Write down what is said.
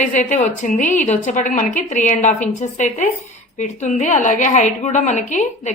అయితే వచ్చింది. ఇది వచ్చేప్పటికి మనకి 3.5 ఇంచెస్ అయితే విడుతుంది. అలాగే హైట్ కూడా మనకి